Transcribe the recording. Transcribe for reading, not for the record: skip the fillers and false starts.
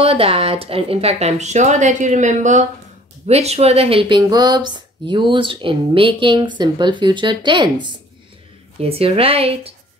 That, and in fact I'm sure that you remember which were the helping verbs used in making simple future tense. Yes, you're right.